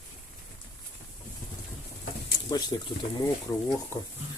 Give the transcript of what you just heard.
Бачите, як тут мокро, вогко.